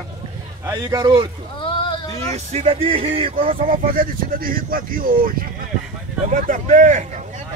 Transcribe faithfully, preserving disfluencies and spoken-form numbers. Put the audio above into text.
Aí, garoto. Descida de rico. Eu só vou fazer descida de rico aqui hoje. Levanta a perna.